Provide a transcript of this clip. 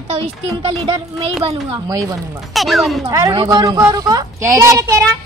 तो इस टीम का लीडर मैं ही बनूंगा. मैं ही बनूंगा. मैं बनूंगा. अरे रुको रुको रुको. क्या है रे? तेरा?